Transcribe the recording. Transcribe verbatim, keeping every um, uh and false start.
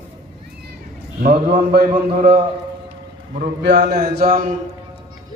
নওজোয়ান ভাই বন্ধুরা, মুরব্বিয়ানে এজাম।